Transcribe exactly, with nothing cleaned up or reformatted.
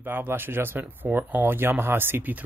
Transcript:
Valve lash adjustment for all Yamaha C P three.